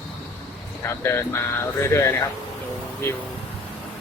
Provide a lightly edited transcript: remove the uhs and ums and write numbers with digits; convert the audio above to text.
ครับเดินมาเรื่อยๆนะครับ ดูวิว